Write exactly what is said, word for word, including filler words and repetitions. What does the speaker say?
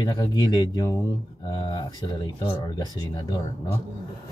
Pinakagilid yung uh, accelerator or gasolinador, no?